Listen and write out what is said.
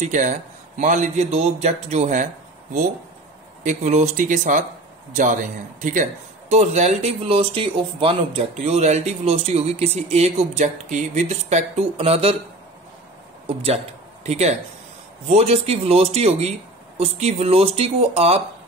क्या है, मान लीजिए दो ऑब्जेक्ट जो है वो एक वेलोसिटी के साथ जा रहे हैं, ठीक है। तो relative velocity of one object, जो रिलेटिव वेलोसिटी होगी किसी एक ऑब्जेक्ट की with respect to another object, ठीक है, वो जो उसकी वेलोसिटी होगी उसकी वेलोसिटी को आप